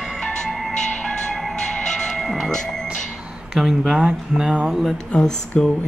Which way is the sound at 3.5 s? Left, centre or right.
Centre.